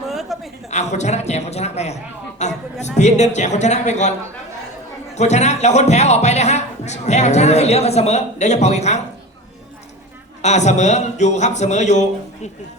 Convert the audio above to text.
อ่ะคนชนะแจกคนชนะไปอ่ะพีทเดินแจกคนชนะไปก่อน คนชนะแล้วคนแพ้ออกไปเลยฮะ แพ้กับชนะให้เหลือกันเสมอ เดี๋ยวจะเป่าอีกครั้ง เสมออยู่ครับเสมออยู่